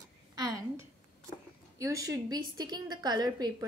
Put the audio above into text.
And you should be sticking the color paper.